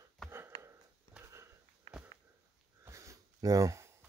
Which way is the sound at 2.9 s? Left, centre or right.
Right.